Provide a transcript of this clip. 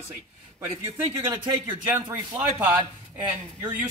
But if you think you're going to take your Gen 3 Flypod and you're used